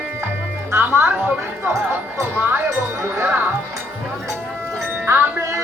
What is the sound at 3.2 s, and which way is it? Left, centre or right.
Music, right.